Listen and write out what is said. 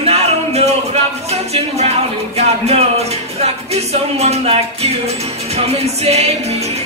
I don't know, but I'm searching round and God knows that I could use someone like you. Come and save me.